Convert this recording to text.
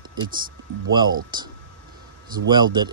It's welded.